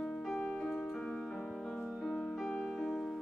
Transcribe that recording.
(no speech)